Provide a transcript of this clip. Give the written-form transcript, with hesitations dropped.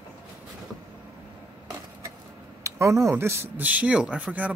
Oh no, the shield. I forgot.